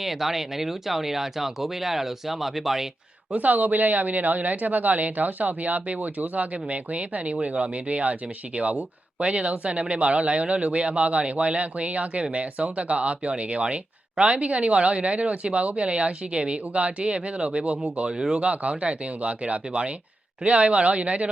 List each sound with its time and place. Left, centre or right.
0.0 s speech: centre
3.3 s speech: right
18.1 s speech: centre
18.3 s speech: right